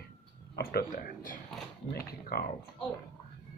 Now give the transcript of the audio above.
After that, make a curve.